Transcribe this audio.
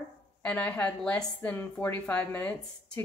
And I had less than 45 minutes to